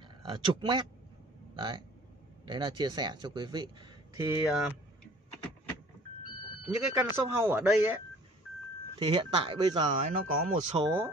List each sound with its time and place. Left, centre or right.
0.2 s speech: centre
6.8 s speech: centre
8.9 s speech: centre
10.8 s speech: centre